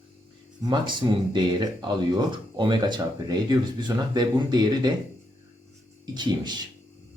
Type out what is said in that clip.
Maksimum değeri alıyor. Omega çarpı R diyoruz biz ona ve bunun değeri de 2'ymiş.